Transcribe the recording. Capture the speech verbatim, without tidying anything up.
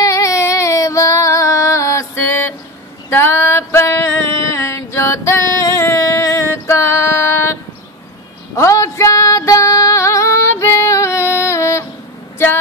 वास्ता पंजतन का हो शादाब।